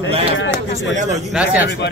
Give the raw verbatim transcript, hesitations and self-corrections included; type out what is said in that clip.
Gracias.